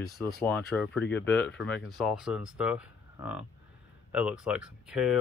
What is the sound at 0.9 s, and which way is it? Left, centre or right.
Speech, left.